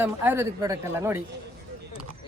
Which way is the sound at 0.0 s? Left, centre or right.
Centre.